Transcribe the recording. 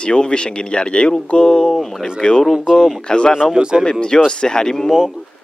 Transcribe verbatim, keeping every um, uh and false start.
Iyo wumvishe ngo indyarya y'urugo, umunebwe w'urugo, umukazana w'umugome, byose harimo.